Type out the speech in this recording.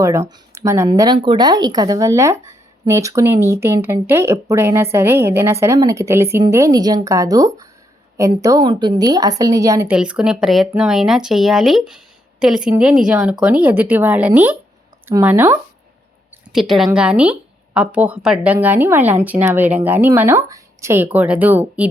మనందరం కూడా ఈ కథ వల్ల నేర్చుకునే నీతి ఏంటంటే, ఎప్పుడైనా సరే ఏదైనా సరే మనకి తెలిసిందే నిజం కాదు, ఎంతో ఉంటుంది. అసలు నిజాన్ని తెలుసుకునే ప్రయత్నం అయినా చేయాలి. తెలిసిందే నిజం అనుకొని ఎదుటి వాళ్ళని మనం తిట్టడం కానీ, అపోహపడడం కానీ, వాళ్ళని అంచనా వేయడం కానీ మనం చేయకూడదు.